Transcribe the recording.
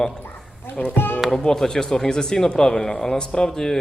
Робота чисто організаційно правильно, але насправді.